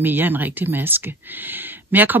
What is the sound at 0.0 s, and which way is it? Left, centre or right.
A woman's voice, centre.